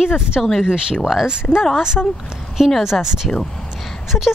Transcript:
Jesus still knew who she was. Isn't that awesome? He knows us too. So just